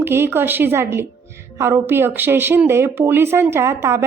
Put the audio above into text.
कशी झाडली? आरोपी अक्षय शिंदे पोलिसांच्या ताब्यात.